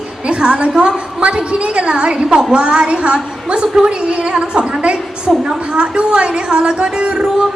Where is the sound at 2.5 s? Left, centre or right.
Right.